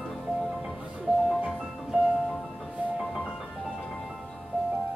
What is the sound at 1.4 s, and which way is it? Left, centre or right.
Music, right.